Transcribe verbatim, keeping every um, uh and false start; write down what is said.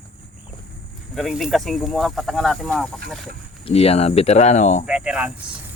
Galing din kasing gumawa ng patangan natin mga partners eh. Yan na, veterano. Veterans.